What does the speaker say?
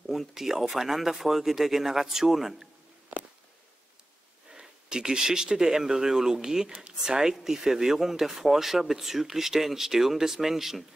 Und die Aufeinanderfolge der Generationen. Die Geschichte der Embryologie zeigt die Verwirrung der Forscher bezüglich der Entstehung des Menschen.